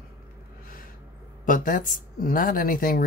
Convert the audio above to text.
But that's not anything